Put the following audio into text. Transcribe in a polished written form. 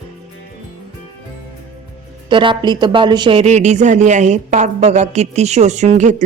तर आपली इथं बालुशाही रेडी झाली आहे. पाक बघा किती शोषून घेतला.